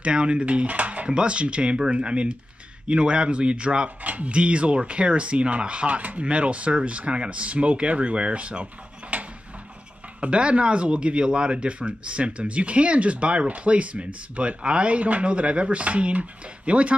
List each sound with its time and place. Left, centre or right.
0.0 s dishes: right
4.0 s speech: right
9.1 s a sound: right
10.2 s speech: right